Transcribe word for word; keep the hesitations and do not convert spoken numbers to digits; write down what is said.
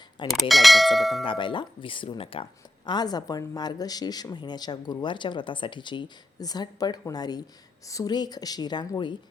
आणि bell आयकॉनचं button दाबायला विसरू नका. आज आपण मार्गशीर्ष महिन्याच्या गुरुवारच्या व्रतासाठीची झटपट होणारी सुरेख अशी रांगोळी.